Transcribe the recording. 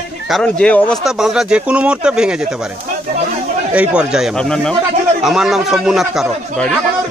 কারণ যে অবস্থা, বাঁধটা যে কোনো মুহূর্তে ভেঙে যেতে পারে এই পর্যায়ে। আপনার নাম? আমার নাম শম্ভুনাথ কারক। বাড়ি?